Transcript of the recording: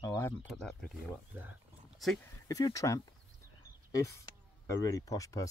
Oh, I haven't put that video up there. See, if you're a tramp, if a really posh person